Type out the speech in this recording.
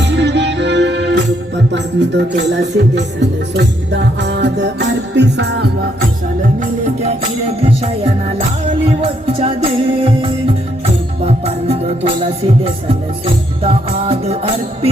ತುಪ್ಪ ಪರ್ದು ತುಳಸಿ ದೆಸಲು ಸುದ್ದ ಆದ ಅರ್ಪಿಸಾವ ಕುಶಲ ನಿಲಿಕೆ ಇರೆಗ್ ಶಯನ ಲಾಲಿ ಒಚ್ಚದೆ. ತುಪ್ಪ ಪರ್ದು ತುಳಸಿ ದೆಸಲು ಸುದ್ದ ಆದ.